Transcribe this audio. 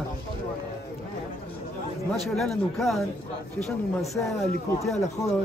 אז מה שעולה לנו כאן, שיש לנו מעשה הליקוטי הלכות.